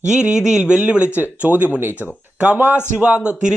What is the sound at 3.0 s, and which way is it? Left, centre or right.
Speech, right.